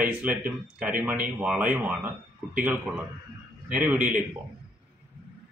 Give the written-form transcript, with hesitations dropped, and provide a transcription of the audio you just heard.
ബ്രേസ്ലെറ്റും കരിമണി വളയുമാണ് കുട്ടികൾക്കുള്ളത്. നേരെ വീഡിയോയിലേക്ക് പോകാം.